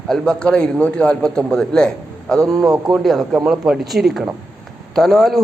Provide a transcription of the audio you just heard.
അൽ ബഖറ 249 അല്ലേ? അതൊന്ന് നോക്കേണ്ടി, അതൊക്കെ നമ്മൾ പഠിച്ചിരിക്കണം. തനാലുഹു.